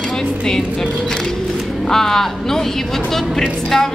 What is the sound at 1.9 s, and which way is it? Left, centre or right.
A woman's voice, centre.